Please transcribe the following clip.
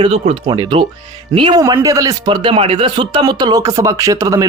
ಹಿಡಿದು ಕುಳಿತುಕೊಂಡಿದ್ರು. ನೀವು ಮಂಡ್ಯದಲ್ಲಿ ಸ್ಪರ್ಧೆ ಮಾಡಿದ್ರೆ ಸುತ್ತಮುತ್ತ ಲೋಕಸಭಾ ಕ್ಷೇತ್ರದ ಮೇಲೆ.